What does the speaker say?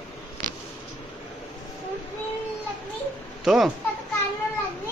तो।